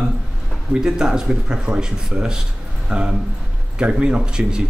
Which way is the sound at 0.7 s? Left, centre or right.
Centre.